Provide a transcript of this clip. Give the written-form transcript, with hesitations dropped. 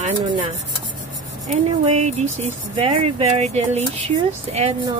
Ano na. Anyway, this is very, very delicious and